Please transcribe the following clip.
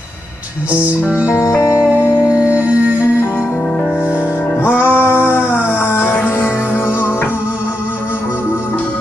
To see what you.